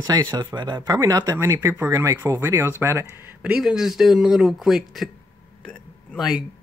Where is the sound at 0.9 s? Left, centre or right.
Right.